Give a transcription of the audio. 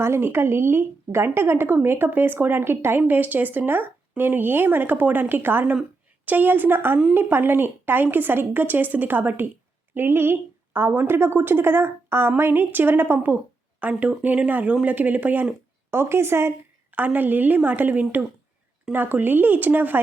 వాళ్ళని. ఇక లిల్లీ గంట గంటకు మేకప్ వేసుకోవడానికి టైం వేస్ట్ చేస్తున్నా నేను ఏమనకపోవడానికి కారణం చేయాల్సిన అన్ని పనులని టైంకి సరిగ్గా చేస్తుంది కాబట్టి. లిల్లీ, ఆ ఒంటరిగా కూర్చుంది కదా, ఆ అమ్మాయిని చివరన పంపు అంటూ నేను నా రూమ్లోకి వెళ్ళిపోయాను. ఓకే సార్ అన్న లిల్లీ మాటలు వింటూ నాకు లిల్లీ ఇచ్చిన